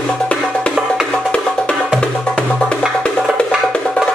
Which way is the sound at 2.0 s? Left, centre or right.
Centre.